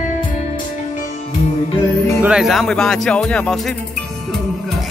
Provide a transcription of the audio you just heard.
Đôi này giá 13 triệu nha, bao ship.